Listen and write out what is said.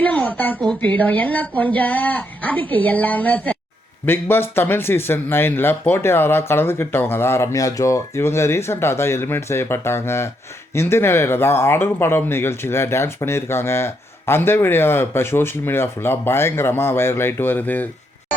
மொத்தம் கூப்பிடும் என்ன கொஞ்சம் அதுக்கு எல்லாமே. Bigg Boss Tamil season 9இல் போட்டியாளராக கலந்துக்கிட்டவங்க தான் ரம்யா ஜோ. இவங்க ரீசெண்டாக தான் எலிமினேட் செய்யப்பட்டாங்க. இந்த நிலையில தான் ஆடலும் பாடலும் நிகழ்ச்சியில் டான்ஸ் பண்ணியிருக்காங்க. அந்த வீடியோ இப்போ சோஷியல் மீடியா ஃபுல்லாக பயங்கரமாக வைரல் ஆகிட்டு வருது.